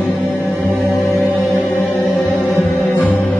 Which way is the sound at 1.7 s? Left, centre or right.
Left.